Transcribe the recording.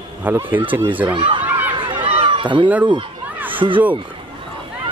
ভালো খেলছেন মিজোরাম। তামিলনাড়ু সুযোগ।